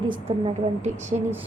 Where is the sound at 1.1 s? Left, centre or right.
Right.